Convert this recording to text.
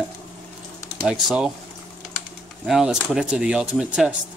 Like so. Now let's put it to the ultimate test.